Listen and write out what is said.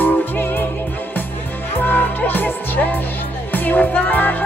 Ludzi. Rzeczy się strzeż i uważaj.